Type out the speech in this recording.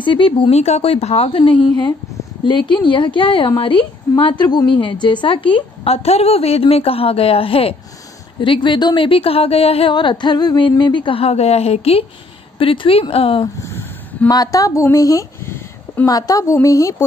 किसी भी भूमि का कोई भाग नहीं है, लेकिन यह क्या है, हमारी मातृभूमि है। जैसा कि अथर्ववेद में कहा गया है, ऋग्वेदों में भी कहा गया है और अथर्ववेद में भी कहा गया है कि पृथ्वी माता भूमि ही।